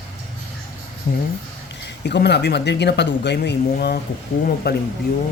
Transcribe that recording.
Ikaw man abi, madir, ginapadugay mo imo nga kuko magpalimpyo.